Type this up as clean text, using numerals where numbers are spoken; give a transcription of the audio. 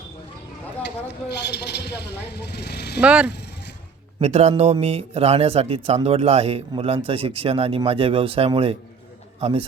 बर. मित्रांनो, मी राहण्यासाठी चांदवडला आहे. मुलांचं शिक्षण आणि माझ्या व्यवसायामुळे आम्ही.